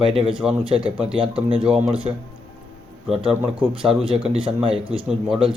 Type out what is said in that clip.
ભાઈને વેચવાનું છે તે પણ ત્યાં જ તમને જોવા મળશે. રોટર પણ ખૂબ સારું છે કન્ડિશનમાં, 21નું જ મોડલ.